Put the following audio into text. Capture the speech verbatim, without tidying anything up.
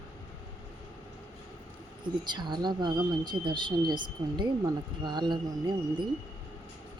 ఇది చాలా బాగా మంచి దర్శనం చేసుకోండి. మనకు రాళ్ళలోనే ఉంది.